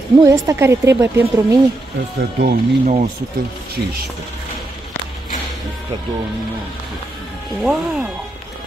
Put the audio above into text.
Nu, ăsta care trebuie pentru mine? Asta 2915. Asta 2915. Wow!